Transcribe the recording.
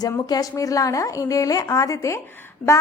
ജമ്മു കാശ്മീരിലാണ് ഇന്ത്യയിലെ ആദ്യത്തെ